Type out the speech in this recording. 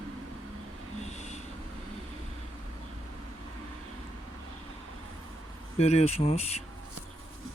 Görüyorsunuz.